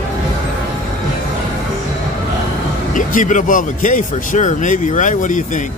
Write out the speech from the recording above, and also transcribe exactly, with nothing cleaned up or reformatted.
You keep it above a K for sure, maybe, right? What do you think?